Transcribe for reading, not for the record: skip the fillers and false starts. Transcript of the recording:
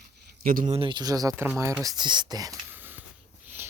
Я думаю, навіть вже завтра має розцвісти.